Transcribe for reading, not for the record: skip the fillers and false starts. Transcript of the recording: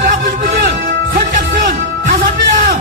하고 싶은 분들 선착순 5명.